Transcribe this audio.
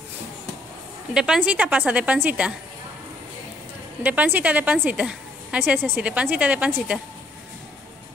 De pancita pasa, de pancita. De pancita, de pancita. Así, así, así, de pancita, de pancita.